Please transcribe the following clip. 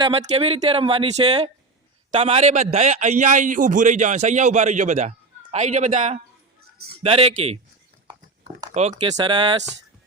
રમત કેવી રીતે રમવાની છે? તમારે બધાએ અહીંયા ઊભું રહી જવાનું છે. અહીંયા ઊભા રહી જાઓ બધા. આવી જાઓ બધા દરેકે. ઓકે, સરસ.